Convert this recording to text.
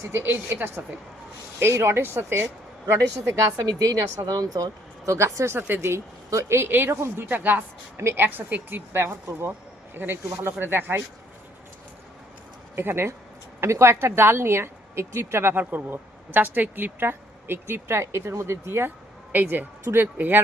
যে এই এটার সাথে, এই রডের সাথে গাছ আমি দেই না সাধারণত, তো গাছের সাথে দেই। তো এইরকম দুইটা গাছ আমি একসাথে ক্লিপ ব্যবহার করব। এখানে একটু ভালো করে দেখাই। এখানে আমি কয়েকটা ডাল নিয়ে এই ক্লিপটা ব্যবহার করব। জাস্ট এই ক্লিপটা এটার মধ্যে দিয়ে এই যে চুলের হেয়ার।